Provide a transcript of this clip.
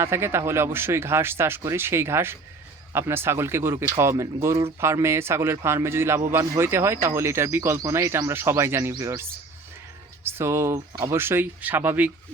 থাকে তাহলে অবশ্যই ঘাস চাষ করে সেই ঘাস আপনার ছাগলকে, গরুকে খাওয়াবেন। গরুর ফার্মে, ছাগলের ফার্মে যদি লাভবান হইতে হয় তাহলে এটার বিকল্প নাই, এটা আমরা সবাই জানি ভিউয়ার্স। সো অবশ্যই স্বাভাবিক।